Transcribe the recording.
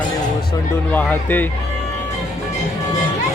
आणि ओसंडून वाहते.